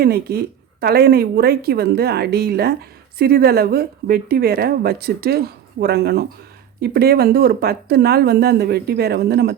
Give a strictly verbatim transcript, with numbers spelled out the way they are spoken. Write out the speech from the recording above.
இன்னைக்கு தலையணை உரைக்கு வந்து அடியில் சிறிதளவு வெட்டி வேரை வச்சுட்டு உறங்கணும். இப்படியே வந்து ஒரு பத்து நாள் வந்து அந்த வெட்டி வேரை வந்து நம்ம.